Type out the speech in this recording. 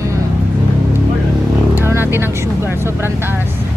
Ano natin ang sugar, sobrang taas.